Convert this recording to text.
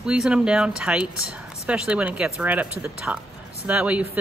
Squeezing them down tight, especially when it gets right up to the top. So that way you